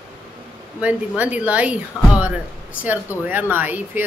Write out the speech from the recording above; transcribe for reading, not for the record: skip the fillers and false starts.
मेहंदी मेहंदी लाई और सिर धोया, नहाई, फिर।